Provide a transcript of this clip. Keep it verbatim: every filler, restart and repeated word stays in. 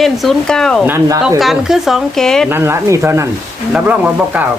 น้นศูนย์เก้า นั่นละ ตกกันคือสองเกต นั่นละนี่เท่านั้นรับรองว่าบ่กล้า